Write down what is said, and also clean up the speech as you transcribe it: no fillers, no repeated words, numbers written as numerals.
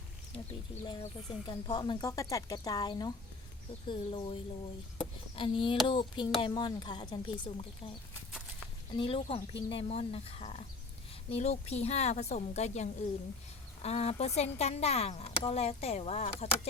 เมื่อปีที่แล้วเปอร์เซ็นต์การเพาะมันก็กระจัดกระจายเนาะ ก็คือโรยโรยอันนี้ลูก Pink Diamond ค่ะ อาจารย์พีซูมใกล้ๆ อันนี้ลูกของ Pink Diamond นะคะ นี่ลูก P5 ผสมกับอย่างอื่น เปอร์เซ็นต์การด่างอ่ะก็แล้วแต่ว่าเขาจะ